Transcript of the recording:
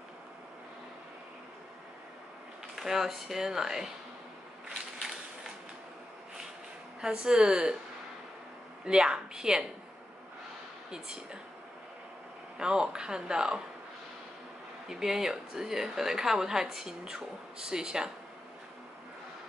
我要先来，它是两片一起的，然后我看到一边有这些，可能看不太清楚，试一下。